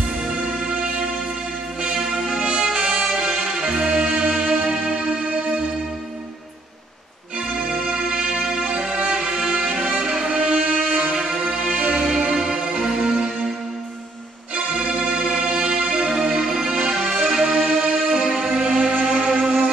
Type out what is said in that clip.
(no speech)